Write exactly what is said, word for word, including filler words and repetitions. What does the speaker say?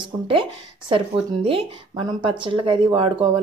వేసుకుంటే సరిపోతుంది. మనం పచ్చళ్ళకి అది వాడుకోవాలి.